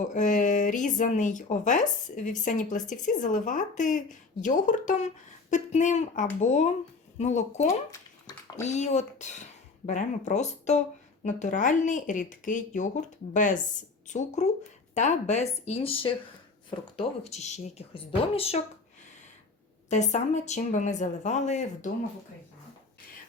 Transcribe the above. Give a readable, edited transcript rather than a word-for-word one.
Різаний овес, вівсяні пластівці заливати йогуртом питним або молоком. І от беремо просто натуральний рідкий йогурт без цукру та без інших фруктових чи ще якихось домішок. Те саме, чим би ми заливали вдома в Україні.